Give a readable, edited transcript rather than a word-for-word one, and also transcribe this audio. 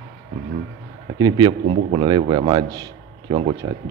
Lakini pia kukumbuka kuna level ya maji, kiwango cha.